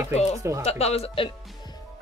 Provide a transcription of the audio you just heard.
Cool. Still happy. That was an